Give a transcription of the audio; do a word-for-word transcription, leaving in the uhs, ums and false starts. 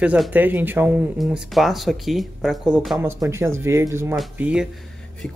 Fez até, gente, um, um espaço aqui para colocar umas plantinhas verdes, uma pia. Ficou